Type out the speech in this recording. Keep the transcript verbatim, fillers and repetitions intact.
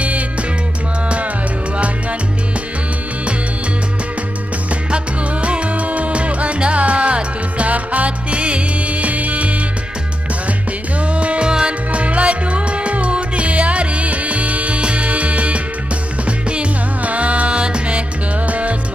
Itu meruan nganti. Aku enda tusah hati. Enti nuan pulai dudi hari. Ingat meh ke.